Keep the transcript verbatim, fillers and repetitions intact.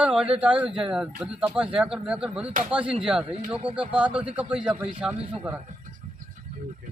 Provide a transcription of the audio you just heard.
Audit આવ્યું છે, બધું તપાસ, રેકર્ડ બેકર્ડ બધું તપાસીને જ્યાં છે. એ લોકો કે આગળથી કપાઈ જાય પૈસા, અમે શું કરે?